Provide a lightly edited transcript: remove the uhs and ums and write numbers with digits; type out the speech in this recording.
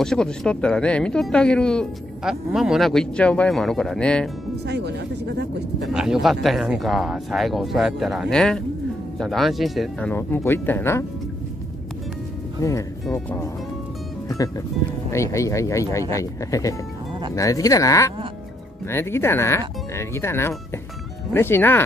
お仕事しとったらね、見とってあげる間もなく行っちゃう場合もあるからね。最後ね、私が抱っこしてたの。あ、よかったやんか。最後そうやったらね。ちゃんと安心して、向こう行ったんやな。ねえ、そうか。はいはいはいはいはいはい。慣れてきたな。慣れてきたな。慣れてきたな。嬉しいな。